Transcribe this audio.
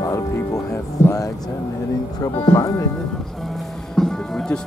A lot of people have flags. I haven't had any trouble finding it because we just